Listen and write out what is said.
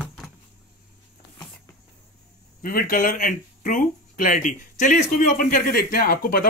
Vivid colour and true clarity. चलिए इसको भी ओपन करके देखते हैं, आपको पता।